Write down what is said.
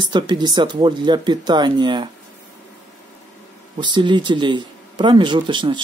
150 вольт для питания усилителей промежуточной